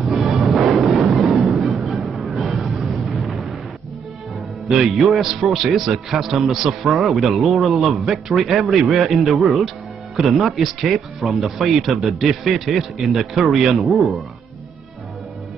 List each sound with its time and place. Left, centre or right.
0.0 s music: centre
4.6 s speech: centre